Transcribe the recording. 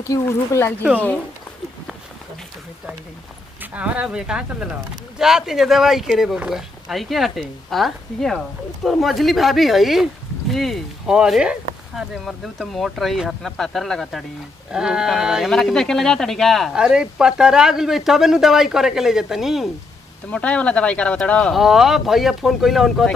कि उड़ुक लाग जी। हमारा भैया कहाँ चल रहा? जाते जे दवाई के रे बबुआ। आई के हटे? आ ठीक है। तोर मझली भाभी है। की? हाँ रे। अरे मर्द तो मोट रही हतना पातर लगा ताड़ी। हमरा के देखे ला जा ताड़ी का? अरे पतरा गेल बे तबे नु दवाई करे के ले जतनी। तो मोटाई वाला दवाई करावत तड़ो? हां भैया फोन कइला उनको।